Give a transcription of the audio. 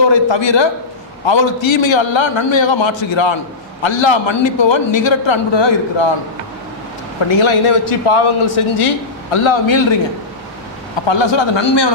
தவிர அவர்கள் தீமையை அல்லாஹ் நன்மையாக மாற்றுகிறான். அல்லாஹ் மன்னிப்பவன், நிகரற்ற அன்புடனாக இருக்கிறான். இப்போ நீங்களாம் இணை வச்சு பாவங்கள் செஞ்சு அல்லாஹ் மீள்றீங்க. அப்போ அல்லாஹ் சொல்ல அந்த நன்மையான.